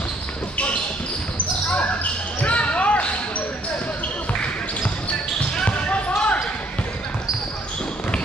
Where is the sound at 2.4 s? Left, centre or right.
Left.